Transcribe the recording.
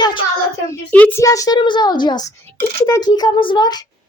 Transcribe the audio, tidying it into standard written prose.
Ağlatabilirsin. İhtiyaçlarımızı alacağız. 2 dakikamız var.